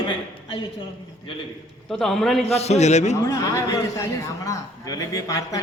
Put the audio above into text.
તો હમણાંની જ વાત. શું જલેબી? જલેબી 5.